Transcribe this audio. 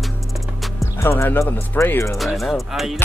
I don't have nothing to spray you with right now.